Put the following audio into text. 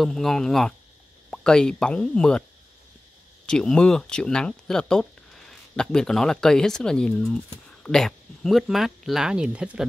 Ngon ngọt, cây bóng mượt, chịu mưa, chịu nắng rất là tốt. Đặc biệt của nó là cây hết sức là nhìn đẹp, mướt mát, lá nhìn hết sức là.